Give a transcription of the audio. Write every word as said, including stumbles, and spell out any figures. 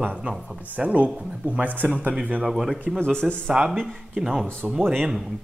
Não, Fabrício, você é louco, né? Por mais que você não tá me vendo agora aqui, mas você sabe que não, eu sou moreno.